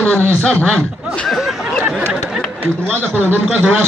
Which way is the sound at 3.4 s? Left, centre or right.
Centre.